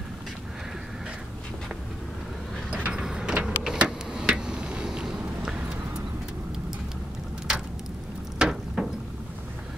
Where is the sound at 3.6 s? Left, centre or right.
Centre.